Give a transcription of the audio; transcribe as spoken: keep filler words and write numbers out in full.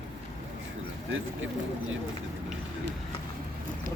Редиски німці.